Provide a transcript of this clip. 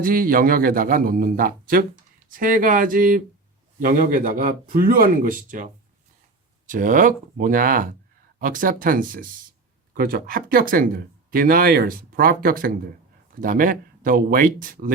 영역에다가 놓는다. 즉, 세 가지 영역에다가 분류하는 것이죠. 즉, 뭐냐? acceptances. 그렇죠. 합격생들, deniers, 불합격생들. 그 다음에 the wait.